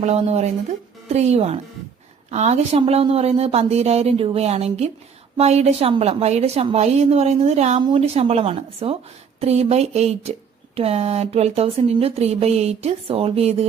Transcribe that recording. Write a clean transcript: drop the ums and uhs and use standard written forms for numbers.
ശമ്പളം എന്ന് പറയുന്നത് 3 ആണ്. ആകെ ശമ്പളം എന്ന് പറയുന്നത് 12,000 രൂപയാണെങ്കിൽ വൈയുടെ ശമ്പളം, വൈ എന്ന് പറയുന്നത് രാമുവിന്റെ ശമ്പളമാണ്. So 3/8, 12,000 into 3/8 solve ചെയ്ത്.